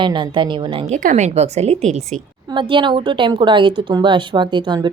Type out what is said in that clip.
ಅಂತ ನೀವು ನನಗೆ ಕಮೆಂಟ್ ಬಾಕ್ಸಲ್ಲಿ ತಿಳಿಸಿ. ಮಧ್ಯಾಹ್ನ ಊಟ ಟೈಮ್ ಕೂಡ ಆಗಿತ್ತು, ತುಂಬ ಹಶ್ವಾಗ್ತಿತ್ತು ಅಂದ್ಬಿಟ್ಟು.